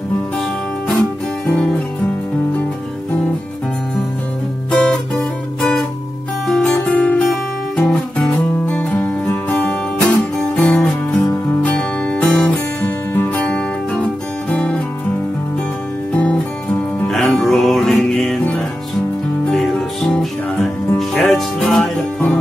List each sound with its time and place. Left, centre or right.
1.5 s music: centre
4.6 s guitar: centre
6.4 s music: centre
12.8 s music: left
16.1 s music: centre